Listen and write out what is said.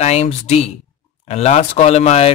times D, and last column आएगा।